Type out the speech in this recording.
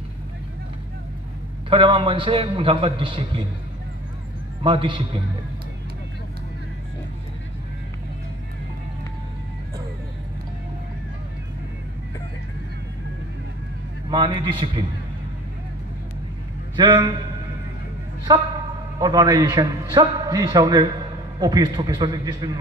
धोरोमा मोनसे बुंनो थाङोबा डिसिप्लिन। मा डिसिप्लिन? मानि डिसिप्लिन? जों सब अर्गानाइजेसन सब जिनिसावनो अफिस थफिसाव जों डिसिप्लिन।